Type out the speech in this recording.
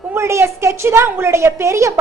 உங்களுடைய ஸ்கெட்ச் தான் உங்களுடைய பெரிய.